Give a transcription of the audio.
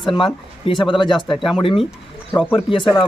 सन्मान PSI पदाला जास्त आहे. त्यामुळे मी प्रॉपर PSIला.